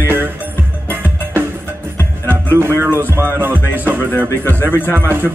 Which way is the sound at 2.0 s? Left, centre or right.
Left.